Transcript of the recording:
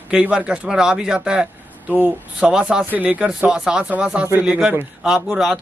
कई बार कस्टमर आ भी जाता है तो 7:15 से लेकर 7, 7:15 से लेकर आपको रात।